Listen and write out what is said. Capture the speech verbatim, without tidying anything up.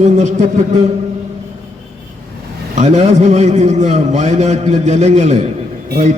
നഷ്ടപ്പെട്ട് അനാഥമായി തീർന്ന വയനാട്ടിലെ ജനങ്ങളെ. റൈറ്റ്.